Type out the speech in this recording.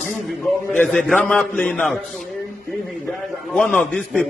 There's a drama playing out. One of these people.